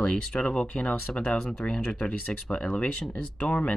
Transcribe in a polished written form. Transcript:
Stratovolcano, 7,336 foot elevation, is dormant.